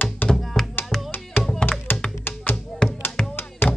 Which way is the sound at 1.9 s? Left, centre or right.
Left.